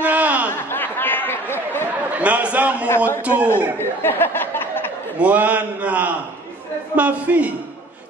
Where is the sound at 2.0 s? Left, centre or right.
Right.